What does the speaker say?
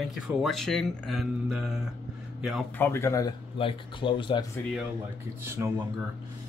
Thank you for watching, and yeah, I'm probably gonna like close that video, like it's no longer.